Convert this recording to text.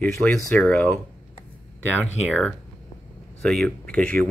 Usually 0 down here. Because you